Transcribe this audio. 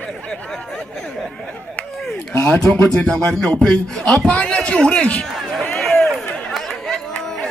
Hatongotenda Mwari neupenyu. Hapana chihure ichi.